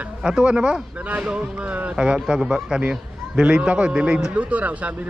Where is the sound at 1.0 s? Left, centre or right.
Right.